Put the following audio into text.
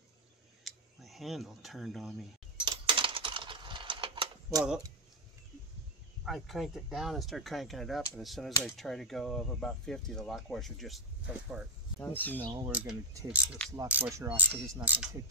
My handle turned on me. Well, I cranked it down and started cranking it up, and as soon as I try to go over about 50, the lock washer just fell apart. No, we're going to take this lock washer off because it's not going to take.